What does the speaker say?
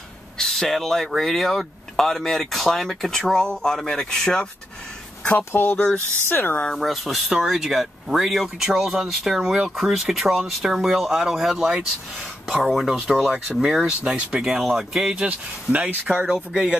Satellite radio, automatic climate control, automatic shift, cup holders, center armrest with storage. You got radio controls on the steering wheel, cruise control on the steering wheel, auto headlights, power windows, door locks, and mirrors, nice big analog gauges, nice car. Don't forget you got